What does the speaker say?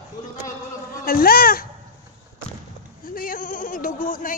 Hala! Ano yung dugo na?